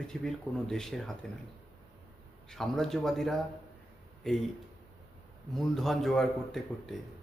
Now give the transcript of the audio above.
পৃথিবীর কোনো দেশের হাতে নাই। সাম্রাজ্যবাদীরা এই মূলধন জোগাড় করতে করতে।